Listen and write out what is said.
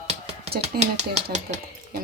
ಚಟ್ನಿ ಎಲ್ಲ ಟೇಸ್ಟ್ ಆಗ್ತದೆ.